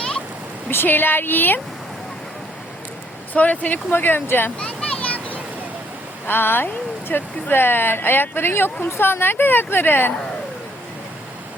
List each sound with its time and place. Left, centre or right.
0.7 s speech: left
3.3 s speech: left
4.6 s a sound: centre
6.2 s speech: left